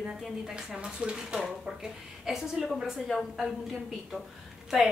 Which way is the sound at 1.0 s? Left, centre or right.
Centre.